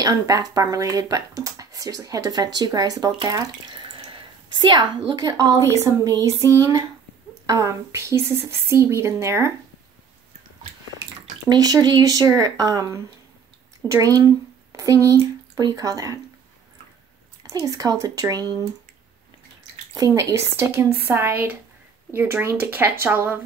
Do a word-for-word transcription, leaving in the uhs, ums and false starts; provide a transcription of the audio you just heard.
On bath bomb related, but I seriously had to vent to you guys about that. So yeah, look at all these amazing um, pieces of seaweed in there. Make sure to use your um, drain thingy. What do you call that? I think it's called a drain thing that you stick inside your drain to catch all of